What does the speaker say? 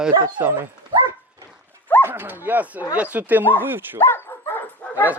Этот самый. Я цю тему вивчу.